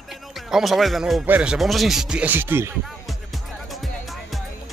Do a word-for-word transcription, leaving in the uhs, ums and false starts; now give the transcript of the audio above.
Vamos a ver de nuevo, espérense, vamos a insistir. insistir.